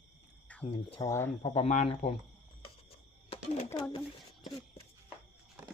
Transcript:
1 ช้อนพอประมาณครับผม หนึ่งตอนต้อง